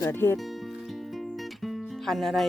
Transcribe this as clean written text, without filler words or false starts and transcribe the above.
ขือเทศ พันธุ์อะไร